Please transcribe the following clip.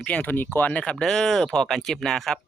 เพียงเท่านี้ก่อนนะครับเด้อ พ้อกันคลิปหน้าครับ